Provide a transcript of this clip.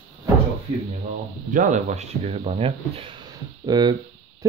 Znaczy o firmie, no dziale właściwie chyba, nie?